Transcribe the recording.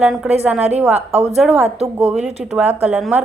कल्याणकडे जाणारी अवजड वाहतूक गोवेली टिटवाळा कल्याण मार्गे.